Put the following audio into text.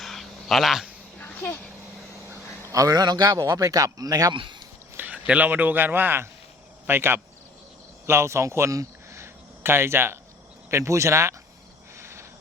เอาล่ะ โอเค เอาเป็นว่าน้องก้าวบอกว่าไปกลับนะครับ เดี๋ยวเรามาดูกันว่าไปกับเราสองคนใครจะเป็นผู้ชนะ